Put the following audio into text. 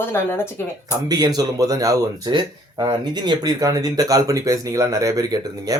நான் நினச்சிக்குவேன். தம்பிகன்னு சொல்லும் போது தான் ஞாபகம் வந்துச்சு. நிதின் எப்படி இருக்கான், நிதின்ட்ட கால் பண்ணி பேசுனீங்களா நிறைய பேர் கேட்டிருந்தீங்க.